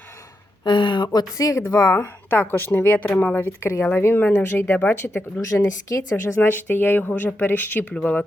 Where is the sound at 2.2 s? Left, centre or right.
Left.